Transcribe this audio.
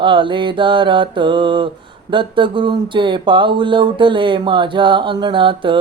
आले दारात, दत्तगुरूंचे पाऊल उठले माझ्या अंगणात.